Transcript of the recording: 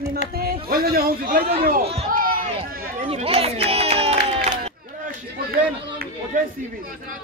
Vlej do něho, Honzi, vlej do něho! Jonáši, pojď ven, Stevie.